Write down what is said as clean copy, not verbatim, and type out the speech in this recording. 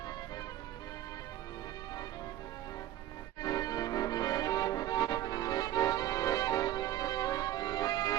(no speech)